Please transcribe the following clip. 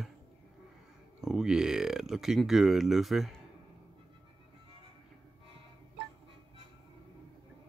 Oh yeah, looking good, Luffy.